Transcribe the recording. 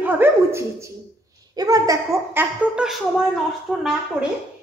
ভাবে বুঝিয়েছি। এবার দেখো, এতটা সময় নষ্ট না করে।